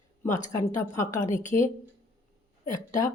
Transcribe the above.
মাঝখানটা ফাঁকা রেখে একটা।